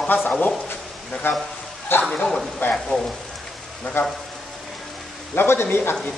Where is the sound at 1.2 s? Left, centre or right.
Left.